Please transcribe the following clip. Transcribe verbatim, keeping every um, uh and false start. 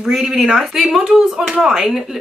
Really, really nice. The models online